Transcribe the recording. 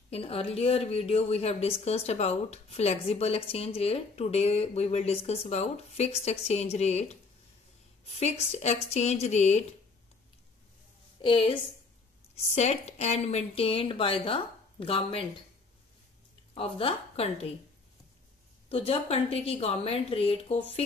In earlier video we have discussed about flexible exchange rate. Today we will discuss about fixed exchange rate. Fixed exchange rate is set and maintained by the government of the country. तो जब country की government rate को fix